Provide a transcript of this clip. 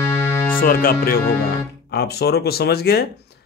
स्वर का प्रयोग होगा। आप स्वरों को समझ गए।